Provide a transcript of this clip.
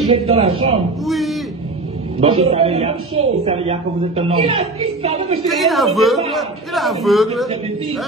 Dans la chambre. Oui. Donc il savait déjà que vous êtes un homme. Il savait que Il est aveugle. Il est aveugle. Hein?